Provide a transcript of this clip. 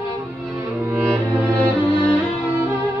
(no speech)